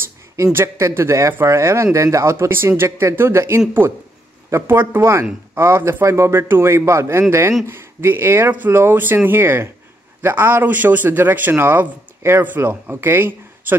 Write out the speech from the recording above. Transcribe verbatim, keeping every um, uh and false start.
Injected to the F R L, and then the output is injected to the input, the port one of the five over two way valve, and then the air flows in here. The arrow shows the direction of airflow, okay? So